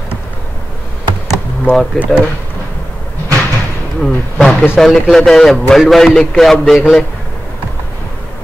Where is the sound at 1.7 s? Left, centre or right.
Left.